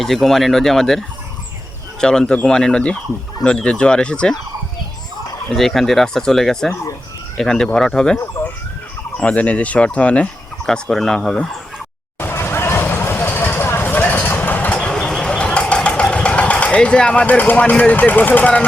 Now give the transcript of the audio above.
এই যে গুমানী নদী, আমাদের চলন্ত গুমানী নদী, নদীতে জোয়ার এসেছে। এই যে এখান দিয়ে রাস্তা চলে গেছে, এখান দিয়ে ভরাট হবে, আমাদের নিজস্ব অর্থায়নে কাজ করে নেওয়া হবে। এই যে আমাদের গুমানী নদীতে গোসল করানো।